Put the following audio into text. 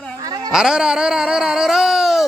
அரகரா அரகரா அரகரா அரகரோ.